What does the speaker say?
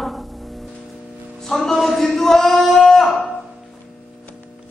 산 너머 진두아!